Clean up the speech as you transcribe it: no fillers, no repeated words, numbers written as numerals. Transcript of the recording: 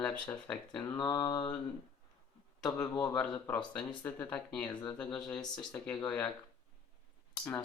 Lepsze efekty. No, to by było bardzo proste. Niestety tak nie jest, dlatego że jest coś takiego jak na